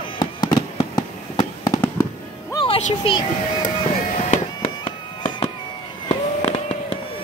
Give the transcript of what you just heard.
Whoa, watch your feet.